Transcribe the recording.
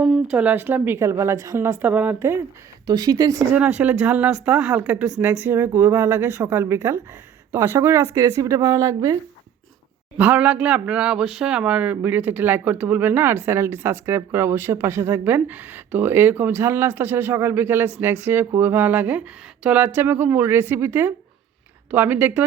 চলে আসলাম বিকালবেলা ঝাল নাস্তা বানাতে। তো শীতের সিজন আসলে ঝাল নাস্তা হালকা একটু স্ন্যাক্স হিসেবে খুবই ভালো লাগে সকাল বিকাল। তো আশা করি আজকে রেসিপিটা ভালো লাগবে। ভালো লাগলে আপনারা অবশ্যই আমার ভিডিওতে একটি লাইক করতে ভুলবেন না, আর চ্যানেলটি সাবস্ক্রাইব করে অবশ্যই পাশে থাকবেন। তো এরকম ঝাল নাস্তা আসলে সকাল বিকালে স্ন্যাক্স হিসেবে খুবই ভালো লাগে। চলো আচ্ছা আমি খুব মূল রেসিপিতে। তো আমি দেখতে